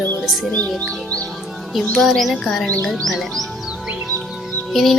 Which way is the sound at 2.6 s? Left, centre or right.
Left.